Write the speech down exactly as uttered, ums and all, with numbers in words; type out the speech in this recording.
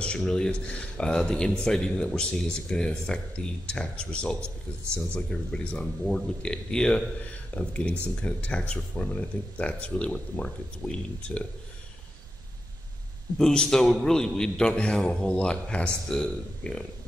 Really is uh, the infighting that we're seeing, is it gonna affect the tax results? Because it sounds like everybody's on board with the idea of getting some kind of tax reform, and I think that's really what the market's waiting to boost, though really we don't have a whole lot past the, you know,